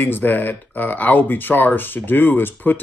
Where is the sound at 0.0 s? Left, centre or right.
Left.